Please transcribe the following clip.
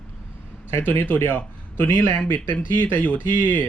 ใช้ตัวนี้ตัวเดียว ตัวนี้แรงบิดเต็มที่จะอยู่ที่